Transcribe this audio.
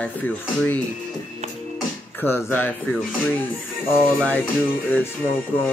I feel free. 'Cause I feel free. All I do is smoke on.